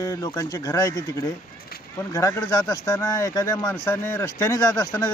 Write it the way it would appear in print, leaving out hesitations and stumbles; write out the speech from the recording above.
लोकांचे घरं आहेत तिकडे, पण घराकडे जात असताना एखाद्या माणसाने रस्त्याने जात असताना.